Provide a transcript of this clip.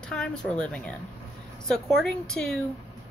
Times we're living in. So according to